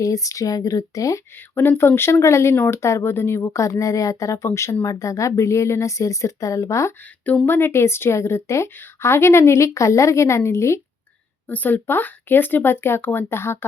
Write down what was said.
ಟೇಸ್ಟಿಯಾಗಿರುತ್ತೆ. ಒಂದೊಂದು ಫಂಕ್ಷನ್ಗಳಲ್ಲಿ ನೋಡ್ತಾ ಇರ್ಬೋದು ನೀವು, ಕರ್ನರೆ ಆ ಥರ ಫಂಕ್ಷನ್ ಮಾಡಿದಾಗ ಬಿಳಿ ಎಳ್ಳನ್ನು ಸೇರಿಸಿರ್ತಾರಲ್ವ, ತುಂಬಾ ಟೇಸ್ಟಿಯಾಗಿರುತ್ತೆ. ಹಾಗೆ ನಾನಿಲ್ಲಿ ಕಲ್ಲರ್ಗೆ ನಾನಿಲ್ಲಿ ಸ್ವಲ್ಪ ಕೇಸರಿ ಬಾತ್ಗೆ ಹಾಕುವಂತಹ.